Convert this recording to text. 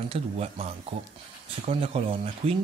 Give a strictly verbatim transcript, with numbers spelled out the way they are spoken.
Quarantadue manco. Seconda colonna, quindici.